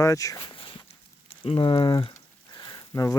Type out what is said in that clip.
На.